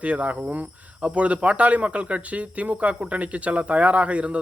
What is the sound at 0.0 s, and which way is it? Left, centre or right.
Speech, right.